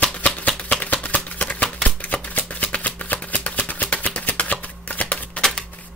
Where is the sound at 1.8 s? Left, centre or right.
Left.